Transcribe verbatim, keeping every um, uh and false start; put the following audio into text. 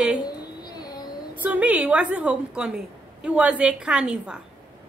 To me, it wasn't homecoming. It was a carnival.